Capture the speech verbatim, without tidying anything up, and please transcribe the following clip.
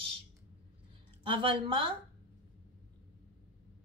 אבל מה?